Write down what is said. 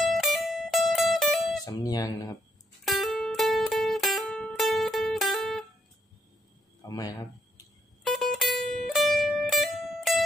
สำเนียงนะครับ เอาใหม่ครับ